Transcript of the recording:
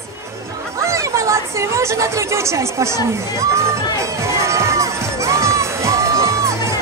Ай, молодцы, мы уже на третью часть пошли.